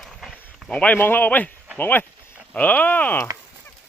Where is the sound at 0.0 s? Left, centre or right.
Centre.